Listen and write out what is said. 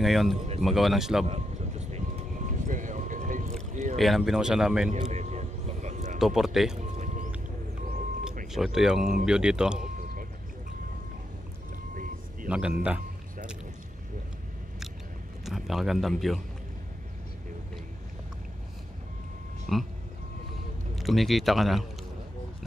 Ngayon, gumagawa ng slab. Ayan ang binuhusan namin. 240. So ito yung view dito. Maganda. Napakagandang view. Kumikita ka na.